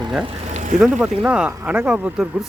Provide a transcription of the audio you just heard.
இது வந்து பார்த்திங்கன்னா அனகாபுத்தூர் குட்ஸ்.